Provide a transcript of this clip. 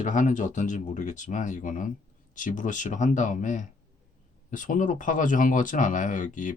하는지 어떤지 모르겠지만 이거는 지브러쉬로 한 다음에 손으로 파가지고 한 것 같진 않아요. 여기